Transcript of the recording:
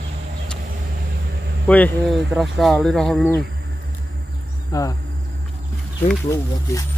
Wih. Keras sekali rahangmu. Ah. Keluar nih.